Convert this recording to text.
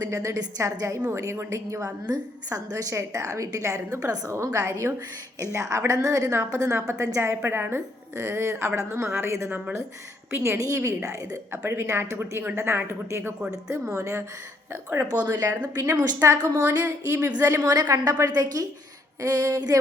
അന്ന് ഡിസ്ചാർജായി മോനെയും കൊണ്ട് ഇങ്ങ് വന്ന് സന്തോഷമായിട്ട് ആ വീട്ടിലായിരുന്നു പ്രസവവും കാര്യവും എല്ലാം. അവിടെ നിന്ന് ഒരു 40-45 ആയപ്പോഴാണ് അവിടെ നിന്ന് മാറിയത് നമ്മൾ. പിന്നെയാണ് ഈ വീടായത്. അപ്പോൾ പിന്നെ ആട്ടുകുട്ടിയും കൊണ്ട് ആട്ടുകുട്ടിയൊക്കെ കൊടുത്ത് മോന് കുഴപ്പമൊന്നുമില്ലായിരുന്നു. പിന്നെ മുഷ്താഖ് മോന് ഈ മിഫ്സൽ മോനെ കണ്ടപ്പോഴത്തേക്ക് ഇത്.